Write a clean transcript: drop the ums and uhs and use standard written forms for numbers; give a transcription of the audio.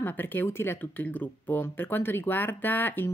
Ma perché è utile a tutto il gruppo. Per quanto riguarda il